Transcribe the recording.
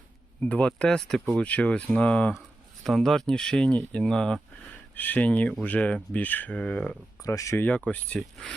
Два тести вийшло на стандартній шині і на шині вже більш кращої якості.